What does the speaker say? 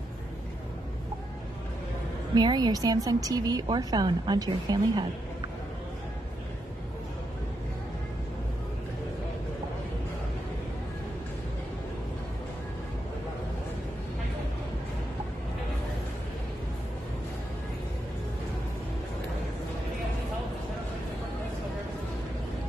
Mirror your Samsung TV or phone onto your family hub.